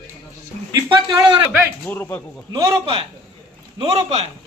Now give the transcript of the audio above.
27.5 bait. 100 ರೂಪಾಯಿ. 100 ರೂಪಾಯಿ, 100 ರೂಪಾಯಿ.